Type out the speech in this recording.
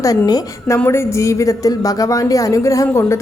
തന്നെ നമ്മുടെ ജീവിതത്തിൽ ഭഗവാന്റെ അനുഗ്രഹം കൊണ്ട്.